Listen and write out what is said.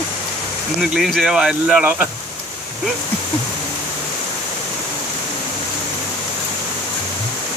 ഇന്ന് ക്ലീൻ ഷേവാ എല്ലാടോ.